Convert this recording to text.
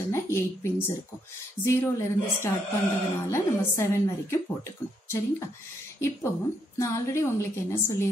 8 pins இருக்கும். 0ல இருந்து start பண்றதுனால நம்ம 7 வரைக்கும் போட்டுக்கணும். சரிங்களா? இப்போ நான் ஆல்ரெடி உங்களுக்கு என்ன சொல்லி